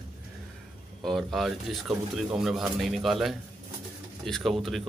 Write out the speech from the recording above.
और आज इस कबूतरी को हमने बाहर नहीं निकाला है। इस कबूतरी को।